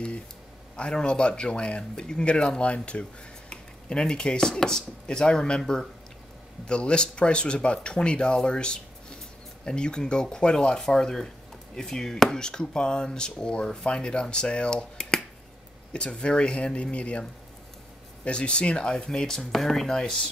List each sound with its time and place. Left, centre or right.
0.7 s speech: centre